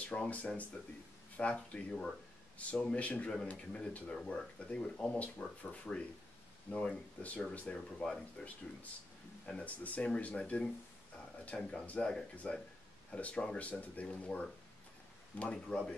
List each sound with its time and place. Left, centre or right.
0.0 s speech: centre
9.5 s speech: centre